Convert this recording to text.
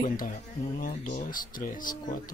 Cuenta 1, 2, 3, 4.